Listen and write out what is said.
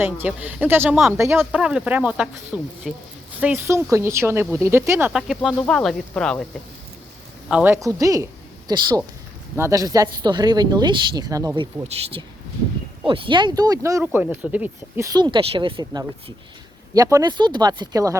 Він каже: "Мам, да я відправлю прямо так в сумці. З цією сумкою нічого не буде". І дитина так і планувала відправити. Але куди? Ти що? Надо ж взяти 100 гривень лишніх на Новій почті. Ось, я йду, одною рукою несу, дивіться, і сумка ще висить на руці. Я понесу 20 кілограмів.